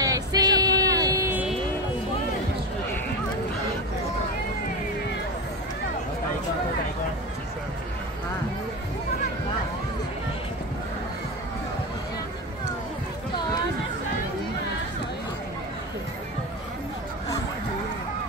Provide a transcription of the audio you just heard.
先。